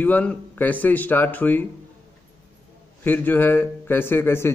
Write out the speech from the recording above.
जीवन कैसे स्टार्ट हुई, फिर जो है कैसे कैसे।